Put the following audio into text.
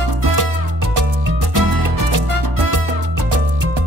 (no speech)